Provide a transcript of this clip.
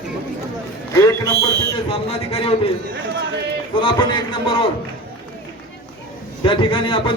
एक नंबरचे ते सामनाधिकारी होते. चला, आपण एक नंबरवर त्या ठिकाणी आपण.